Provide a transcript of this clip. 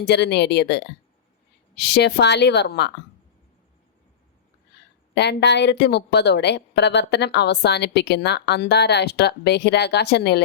Century നേടിയത്? ഷഫാലി വർമ്മ. 2030-ഓടെ പ്രവർത്തനം അവസാനിപ്പിക്കുന്ന അന്താരാഷ്ട്ര ബഹിരാകാശ നിലയം?